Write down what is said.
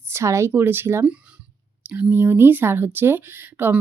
ছাড়াই করেছিলাম, মিওনিস আর হচ্ছে।